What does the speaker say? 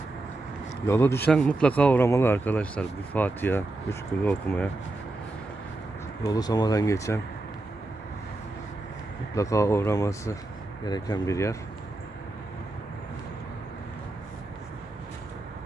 Yola düşen mutlaka uğramalı arkadaşlar. Bir Fatiha, üç kulü okumaya. Yolu Soma'dan geçen mutlaka uğraması gereken bir yer.